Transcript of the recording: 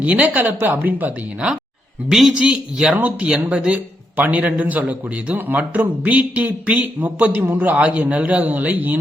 இனக்கலப்பு அப்படின்னு பார்த்தீங்கன்னா BG 280 12 சொல்லக்கூடியது மற்றும் BTP 33 ஆகிய நெல் ரகங்களை